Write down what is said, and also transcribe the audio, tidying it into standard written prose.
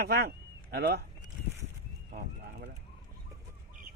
ฟังฮัลโหล อ๋อวางไปแล้ว